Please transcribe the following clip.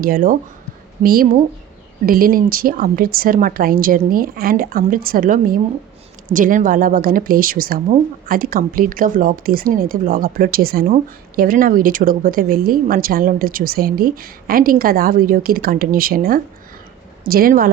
ఇండియాలో మేము ఢిల్లీ నుంచి అమృత్సర్ మా train journey and అమృత్సర్లో మేము జలియన్ వాలాబాగ్ అనే ప్లేస్ చూసాము. అది కంప్లీట్గా వ్లాగ్ తీసి నేనైతే వ్లాగ్ అప్లోడ్ చేశాను. ఎవరైనా వీడియో చూడకపోతే వెళ్ళి మన ఛానల్ ఉంటుంది, చూసేయండి. అండ్ ఇంకా అది ఆ వీడియోకి ఇది కంటిన్యూషన్. జలియన్ వాలా.